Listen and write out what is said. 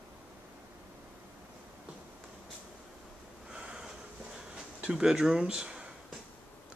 Two bedrooms.